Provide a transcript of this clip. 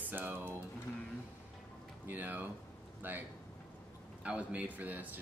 So, you know, like, I was made for this.